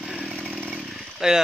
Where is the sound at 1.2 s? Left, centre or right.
Centre.